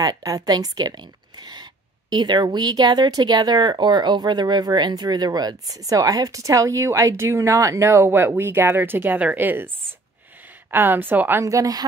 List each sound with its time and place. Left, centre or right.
0.0 s a woman's voice: right
10.7 s a woman's voice: right
11.4 s a woman's voice: right